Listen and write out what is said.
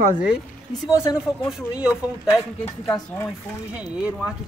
Fazer. E se você não for construir, ou for um técnico em edificações, for um engenheiro, um arquiteto,